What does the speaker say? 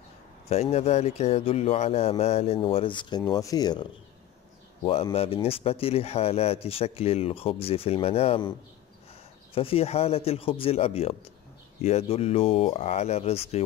فإن ذلك يدل على مال ورزق وفير. وأما بالنسبة لحالات شكل الخبز في المنام، ففي حالة الخبز الأبيض يدل على الرزق.